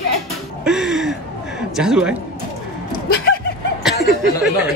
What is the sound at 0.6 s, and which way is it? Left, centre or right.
Speech, centre.